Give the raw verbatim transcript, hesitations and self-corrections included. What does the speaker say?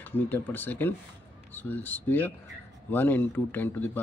meter per second. So square one into ten to the power.